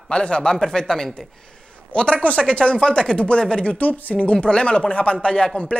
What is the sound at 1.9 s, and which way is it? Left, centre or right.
Speech, left.